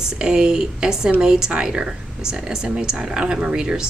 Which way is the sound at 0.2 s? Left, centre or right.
Centre.